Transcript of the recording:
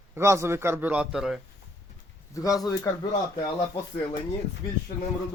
Газові карбюратори. Газові карбюратори, але посилені, збільшеним.